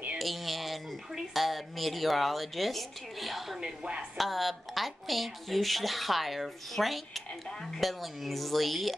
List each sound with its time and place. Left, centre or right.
0.2 s speech: centre
3.6 s a woman's voice: right
4.2 s speech: centre